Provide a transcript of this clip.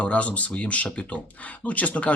Разом з своїм шапіто. Ну, чесно кажучи,